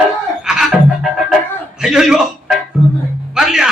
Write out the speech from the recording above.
ஐயோ, வரலையா?